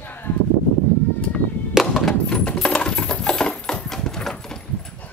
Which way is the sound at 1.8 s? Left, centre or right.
Centre.